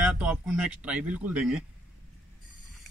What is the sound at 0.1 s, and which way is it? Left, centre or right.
Speech, centre.